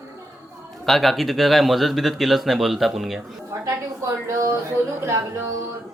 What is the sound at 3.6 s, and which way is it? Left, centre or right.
A woman's voice, right.